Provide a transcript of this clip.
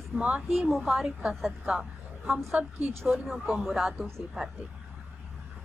माह मुबारक का सदका हम सब की झोलियों को मुरादों से भर दे।